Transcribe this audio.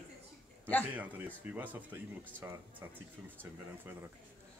Ja. Okay, Andreas, wie war es auf der IMUX 2015 bei deinem Vortrag?